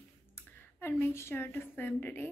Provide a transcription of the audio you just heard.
I'll make sure to film today.